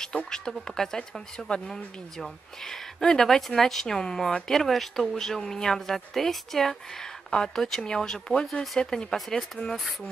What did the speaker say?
Штук, чтобы показать вам все в одном видео. Ну и давайте начнем. Первое, что уже у меня в затесте, то, чем я уже пользуюсь, это непосредственно сумка.